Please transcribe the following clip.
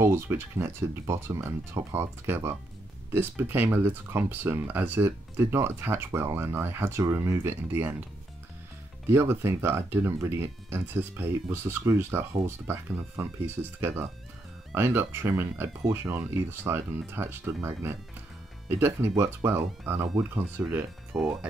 Holes which connected the bottom and top half together. This became a little cumbersome as it did not attach well and I had to remove it in the end. The other thing that I didn't really anticipate was the screws that holds the back and the front pieces together. I ended up trimming a portion on either side and attached the magnet. It definitely worked well and I would consider it for